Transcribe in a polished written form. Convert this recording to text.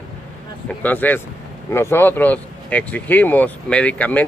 Entonces, nosotros exigimos medicamentos.